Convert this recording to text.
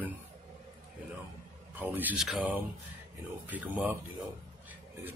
You know, police just come, you know, pick them up, you know. Niggas.